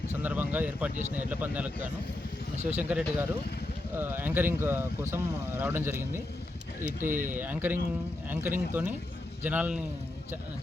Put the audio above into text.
సందర్భంగా ఏర్పాటు చేసిన ఎడ్ల పందాలకు గాను శివశంకర్ రెడ్డి గారు యాంకరింగ్ కోసం రావడం జరిగింది. ఇటు యాంకరింగ్తోని జనాల్ని.